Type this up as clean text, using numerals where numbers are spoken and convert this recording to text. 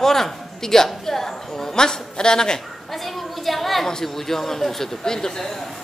Orang? Tiga? Tiga. Oh, Mas, ada anaknya? Masih bujangan. Oh, masih bujangan, buset tuh pinter.